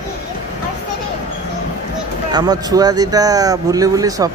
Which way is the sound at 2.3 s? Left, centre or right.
Centre.